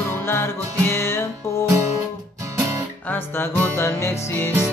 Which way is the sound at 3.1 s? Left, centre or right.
Left.